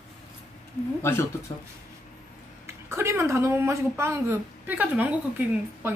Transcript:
맛이 어떻죠? 크림은 다 너무 맛이고 빵은 그 피카츄 망고 쿠키 빵.